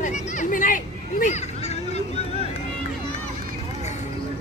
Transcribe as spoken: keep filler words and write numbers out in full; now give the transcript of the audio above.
Ilmi naik, Ilmi.